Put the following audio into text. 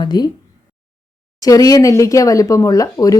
മതി. ചെറിയ നെല്ലിക്ക വലിപ്പമുള്ള ഒരു